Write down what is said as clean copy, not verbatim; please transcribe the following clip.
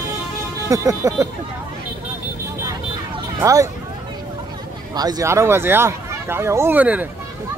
Đấy. Lại rẻ đâu mà rẻ. Cãi nhau ú lên này này.